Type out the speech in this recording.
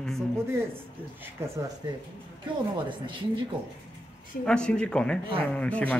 そこでしっかり育てて、今日のはですね、宍道湖。あ、宍道湖ね。はい。うん、島。